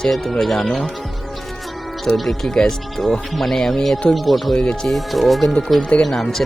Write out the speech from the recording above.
তোমরা জানো। তো দেখি গাইস, তো মানে আমি এতই বোট হয়ে গেছি, তো ও কিন্তু কুইল থেকে নামছে।